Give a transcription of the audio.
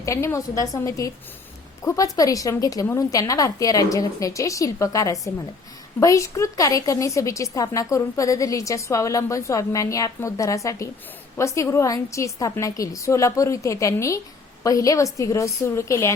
त्यांनी मसुदा समितीत खूपच परिश्रम घेतले, म्हणून त्यांना भारतीय राज्यघटनेचे शिल्पकार असे म्हणत. बहिष्कृत कार्यकारिणी सभेची स्थापना करून पददलितांच्या स्वावलंबन, स्वाभिमानी आत्मोद्धारासाठी वसतिगृहांची स्थापना केली. सोलापूर इथे त्यांनी पहिले वसतिगृह सुरू केले.